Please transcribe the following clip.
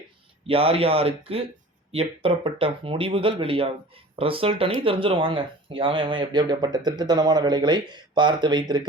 யார் யாருக்கு எப்பேற்பட்ட முடிவுகள் வெளியாகும், ரிசல்ட் அன்னைக்கு தெரிஞ்சிருவாங்க. யாவன் எவன் எப்படி எப்படிப்பட்ட திருட்டுத்தனமான வேலைகளை பார்த்து வைத்திருக்க.